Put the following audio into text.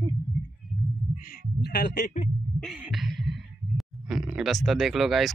रास्ता देख लो गाइस।